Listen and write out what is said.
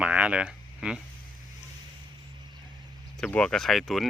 หมาเหรอหึ จะบวกกับไข่ตุ๋น